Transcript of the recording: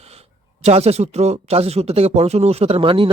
চার্লসের সূত্র থেকে পরম শূন্য উষ্ণতার মান নির্ণয়।